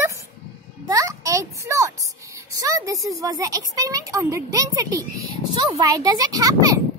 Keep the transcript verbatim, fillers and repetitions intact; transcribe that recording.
The, the egg floats. So this is, was an experiment on the density. So why does it happen?